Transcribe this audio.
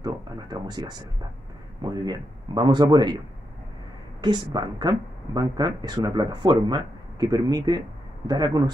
A nuestra música celta. Muy bien, vamos a por ello. ¿Qué es Bandcamp? Bandcamp es una plataforma que permite dar a conocer